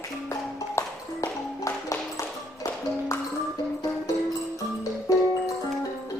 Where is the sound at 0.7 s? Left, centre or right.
Left.